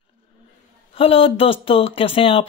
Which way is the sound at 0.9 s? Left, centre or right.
Left.